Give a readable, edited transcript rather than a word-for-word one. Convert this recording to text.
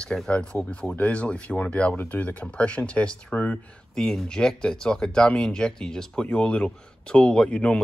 Discount code 4x4 diesel if you want to be able to do the compression test through the injector. It's like a dummy injector. You just put your little tool, what you normally